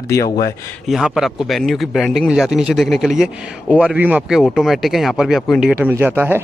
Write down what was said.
दिया हुआ है। यहाँ पर आपको वेन्यू की ब्रांडिंग मिल जाती है नीचे देखने के लिए। ORVM आपके ऑटोमेटिक है, यहाँ पर भी आपको इंडिकेटर मिल जाता है।